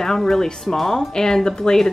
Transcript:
Down really small and the blade